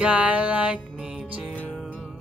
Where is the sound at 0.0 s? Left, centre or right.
Right.